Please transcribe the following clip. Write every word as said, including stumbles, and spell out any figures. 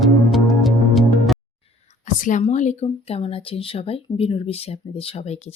আসসালামু আলাইকুম, কেমন আছেন সবাই? বিনুর বিশ্বে আপনাদের সবাইকে।